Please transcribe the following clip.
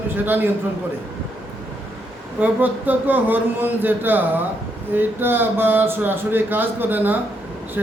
সেটা নিয়ন্ত্রণ করে। অপ্রত্যক্ষ হরমোন যেটা, এটা বা সরাসরি কাজ করে না।